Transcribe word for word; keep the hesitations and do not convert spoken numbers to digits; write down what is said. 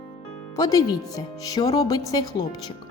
Подивіться, що робить цей хлопчик.